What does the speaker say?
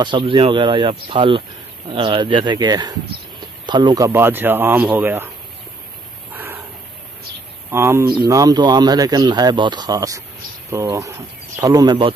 सब्जियां वगैरह या फल, जैसे कि फलों का बादशाह आम हो गया। आम नाम तो आम है लेकिन है बहुत ख़ास, तो फलों में बहुत।